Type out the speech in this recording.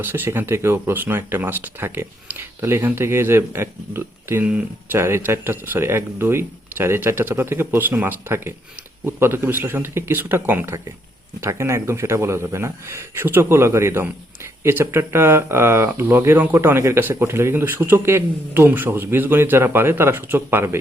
আছে, সেখান থেকেও প্রশ্ন একটা মাস্ট থাকে। তাহলে এখান থেকে যে 1 2 3 4, এই চারটা, সরি 1 2 4, এই চারটা চ্যাপ্টার থেকে প্রশ্ন মাস্ট থাকে। উৎপাদক বিশ্লেষণ থেকে কিছুটা কম থাকে, থাকে না একদম সেটা বলা যাবে না। সূচক ও লগারিদম, এই চ্যাপ্টারটা লগের অঙ্কটা অনেকের কাছে কঠিন লাগে, কিন্তু সূচক একদম সহজ। বীজগণিত যারা পারে তারা সূচক পারবে।